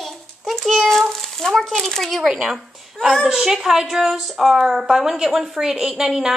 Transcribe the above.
Thank you. No more candy for you right now. The Schick Hydros are buy one, get one free at $8.99.